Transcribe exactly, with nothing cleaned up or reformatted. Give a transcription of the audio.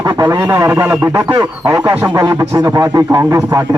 బలహీన వర్గాల బిడ్డకు అవకాశం కల్పించిన పార్టీ కాంగ్రెస్ పార్టీ.